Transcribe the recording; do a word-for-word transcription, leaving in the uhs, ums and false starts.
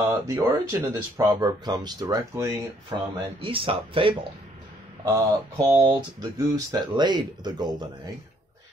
Uh, the origin of this proverb comes directly from an Aesop fable uh, called The Goose That Laid the Golden Egg.